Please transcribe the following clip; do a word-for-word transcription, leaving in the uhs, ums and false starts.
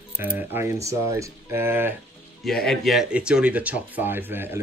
Uh, Ironside. Uh, yeah, and yeah, it's only the top five uh,